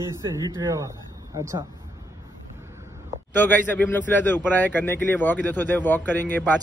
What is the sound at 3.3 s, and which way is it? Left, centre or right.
Speech, centre.